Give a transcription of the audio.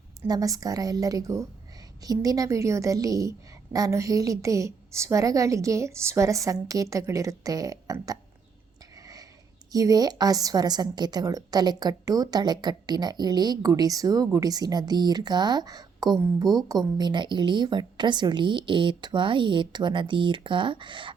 ನಮಸ್ಕಾರ ಎಲ್ಲರಿಗೂ. ಹಿಂದಿನ ವಿಡಿಯೋದಲ್ಲಿ ನಾನು ಹೇಳಿದ್ದೆ ಸ್ವರಗಳಿಗೆ ಸ್ವರ ಸಂಕೇತಗಳಿರುತ್ತೆ ಅಂತ. ಇವೇ ಆ ಸ್ವರ ಸಂಕೇತಗಳು: ತಲೆಕಟ್ಟು, ತಲೆಕಟ್ಟಿನ ಇಳಿ, ಗುಡಿಸು, ಗುಡಿಸಿನ ದೀರ್ಘ, ಕೊಂಬು, ಕೊಂಬಿನ ಇಳಿ, ವಟ್ರಸುಳಿ, ಏತ್ವ, ಏತ್ವನ ದೀರ್ಘ.